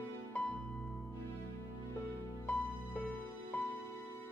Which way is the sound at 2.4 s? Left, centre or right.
Left.